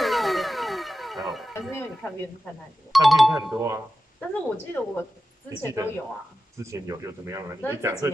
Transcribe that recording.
还好。还是因为你看片看太多。看片看很多啊。但是我记得我之前都有啊。之前有怎么样啊？你讲。